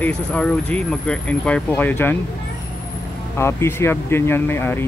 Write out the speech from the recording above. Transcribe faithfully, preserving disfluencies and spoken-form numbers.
Asus R O G, mag-inquire po kayo dyan. Uh, P C Hub din yan may-ari.